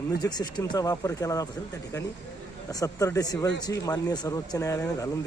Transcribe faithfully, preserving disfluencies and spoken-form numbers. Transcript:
Music सिस्टीमचा वापर केला जात असेल त्या ठिकाणी सत्तर डेसिबलची माननीय सर्वोच्च न्यायालयाने घालून.